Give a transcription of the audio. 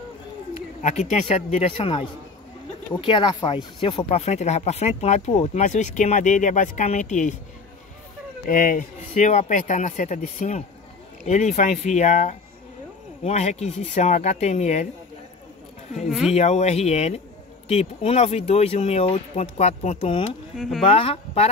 Aqui tem as setas direcionais. O que ela faz? Se eu for para frente, ela vai para frente, para um lado e para o outro. Mas o esquema dele é basicamente esse. Se eu apertar na seta de cima, ele vai enviar uma requisição HTML via URL, tipo 192.168.4.1 barra para.